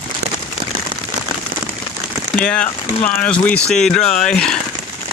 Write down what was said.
Yeah, as long as we stay dry.